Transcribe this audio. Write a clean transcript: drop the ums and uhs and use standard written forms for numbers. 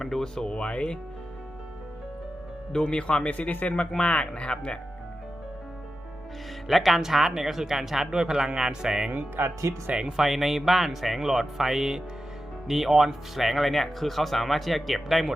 มันดูสวย ดูมีความเป็น citizen มาก ๆ นะครับเนี่ย และการชาร์จเนี่ยก็คือการชาร์จด้วยพลังงานแสงอาทิตย์แสงไฟในบ้านแสงหลอดไฟ นีออนแสงอะไรเนี่ย คือเขาสามารถที่จะเก็บได้หมด